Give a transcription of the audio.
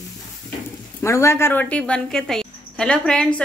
मड़ुआ का रोटी बनके तैयार। Hello friends.